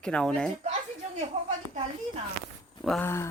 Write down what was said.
이렇게 나오네. 가시 중에 호박이 달리나? 와.